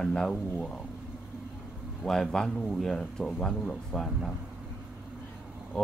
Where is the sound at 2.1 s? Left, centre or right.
Centre.